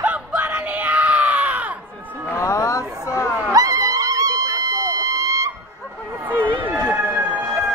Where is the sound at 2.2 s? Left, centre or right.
Left.